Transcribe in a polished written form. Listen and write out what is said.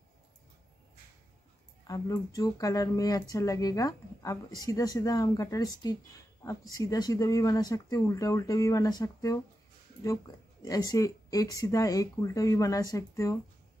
आप लोग जो कलर में अच्छा लगेगा, आप सीधा सीधा हम गटर स्टिच आप सीधा सीधा भी बना सकते हो, उल्टा उल्टा भी बना सकते हो, जो ऐसे एक सीधा एक उल्टा भी बना सकते हो।